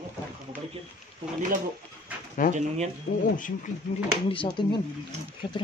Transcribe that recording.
Babalik yan. Kung kanila bro. Ha? Diyan lang yan. Oo, siyempre. Hindi sa atin yun. Kaya tara.